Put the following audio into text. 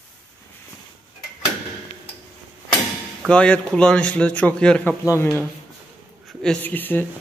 Gayet kullanışlı, çok yer kaplamıyor. Şu eskisi.